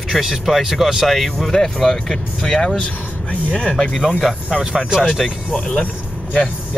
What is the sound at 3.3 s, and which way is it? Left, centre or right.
Speech, left.